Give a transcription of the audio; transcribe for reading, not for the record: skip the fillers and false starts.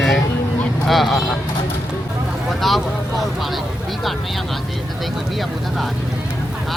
အာအာ ဝတ်သားပေါ့နော်ပေါ့လို့ပါလိုက်တယ်ဘီက250နှစ်သိန်းခွဲဘီကပိုသက်သာတယ်။